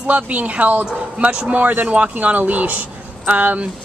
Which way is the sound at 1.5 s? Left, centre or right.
Right.